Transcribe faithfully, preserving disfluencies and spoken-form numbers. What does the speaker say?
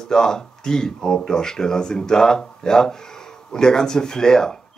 Da, die Hauptdarsteller sind da, ja, und der ganze Flair.